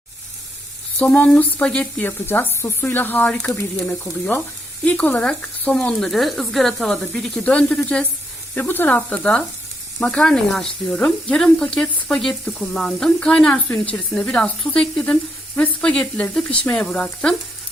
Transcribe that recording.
Somonlu spagetti yapacağız. Sosuyla harika bir yemek oluyor. İlk olarak somonları ızgara tavada 1-2 döndüreceğiz. Ve bu tarafta da makarnayı haşlıyorum. Yarım paket spagetti kullandım. Kaynar suyun içerisine biraz tuz ekledim ve spagettileri de pişmeye bıraktım.